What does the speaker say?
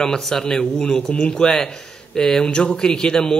Ammazzarne uno. Comunque è un gioco che richiede